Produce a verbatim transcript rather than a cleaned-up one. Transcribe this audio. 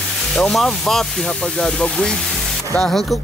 É uma V A P, rapaziada. O bagulho arranca o